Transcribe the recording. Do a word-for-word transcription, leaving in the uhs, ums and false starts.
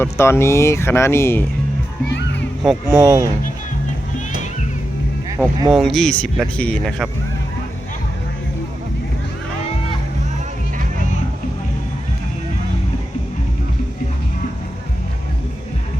ตอนนี้ขณะนี้ หกโมง หกโมงยี่สิบนาทีนะครับ